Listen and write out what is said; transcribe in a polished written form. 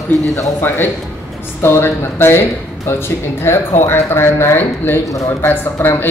PDDR5X storage 1 T ប្រើ chip Intel Core Ultra 9 លេខ 185X។